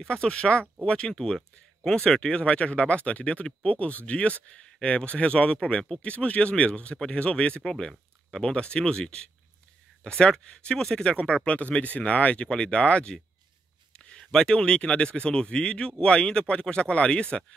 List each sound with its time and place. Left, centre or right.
0.0 s speech: left
2.2 s speech: left
12.4 s speech: left